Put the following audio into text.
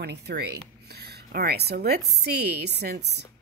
23. All right, so let's see, since